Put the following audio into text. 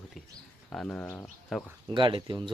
होती. आणि हो का गाड्यात येऊन.